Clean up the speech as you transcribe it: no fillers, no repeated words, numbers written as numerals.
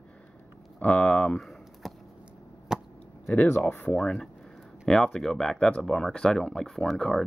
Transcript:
It is all foreign. Yeah, I'll have to go back. That's a bummer because I don't like foreign cards.